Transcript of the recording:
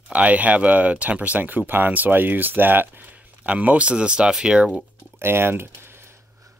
I have a 10% coupon, so I used that on most of the stuff here. And